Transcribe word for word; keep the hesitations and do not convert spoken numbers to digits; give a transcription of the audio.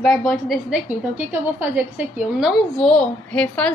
Barbante desse daqui. Então, o que que eu vou fazer com isso aqui? Eu não vou refazer.